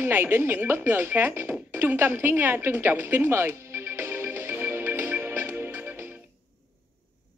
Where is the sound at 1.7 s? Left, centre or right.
Right.